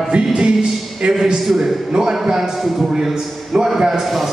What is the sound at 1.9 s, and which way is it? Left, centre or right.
A man's voice, centre.